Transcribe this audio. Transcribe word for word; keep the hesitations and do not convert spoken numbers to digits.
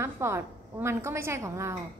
ปอดมันก็ไม่ใช่ของเรา